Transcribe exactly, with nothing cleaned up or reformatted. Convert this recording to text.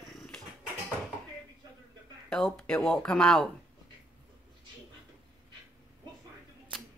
Nope, it won't come out.